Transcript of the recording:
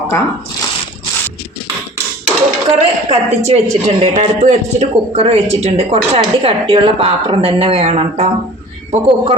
നോക്കാം. കുക്കർ കത്തിച്ച് വെച്ചിട്ടുണ്ട് കേട്ടോ. അടുപ്പ് കത്തിച്ചിട്ട് കുക്കർ വെച്ചിട്ടുണ്ട്. കുറച്ച് അടി കട്ടിയുള്ള പാത്രം തന്നെ വേണം കേട്ടോ. അപ്പോൾ കുക്കർ.